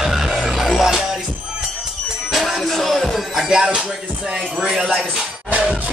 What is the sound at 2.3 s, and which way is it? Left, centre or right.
Music, centre.